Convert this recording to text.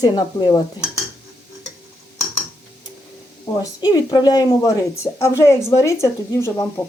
Напливати. Ось, і відправляємо варитися. А вже як звариться, тоді вже вам покажу.